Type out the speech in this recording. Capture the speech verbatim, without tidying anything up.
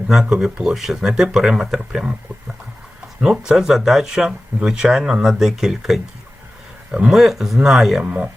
Однакові площі. Знайти периметр прямокутника. Ну, це задача, звичайно, на декілька днів. Ми знаємо.